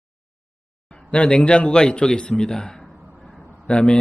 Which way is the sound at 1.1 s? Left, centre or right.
Centre.